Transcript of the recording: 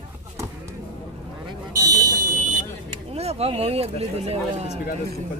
ᱩᱱᱟᱹᱜ ᱵᱟᱝ ᱢᱚᱝ ᱜᱩᱞᱤ ᱫᱤᱞᱮ।